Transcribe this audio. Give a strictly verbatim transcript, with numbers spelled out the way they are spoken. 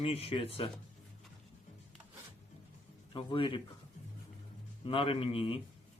Вміщується виріб на ремні.